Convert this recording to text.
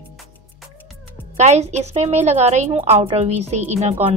Guys इसमें मैं लगा रही हूँ आउटर we से इनर कॉर्नर।